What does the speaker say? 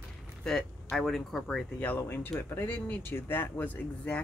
that I would incorporate the yellow into it, but I didn't need to. That was